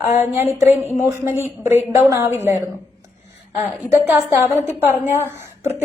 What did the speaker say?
ഞാൻ ഇത്രയും emotionally break down ആവില്ലായിരുന്നു. ഇതൊക്കെ ആ സ്ഥാപനത്തിൽ പറഞ്ഞ.